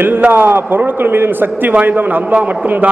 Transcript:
எல்லா பொருட்கள் மீதும் சக்தி வாய்ந்தவன் அல்லாஹ் மட்டும்தான்.